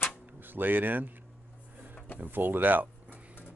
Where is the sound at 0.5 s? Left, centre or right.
Right.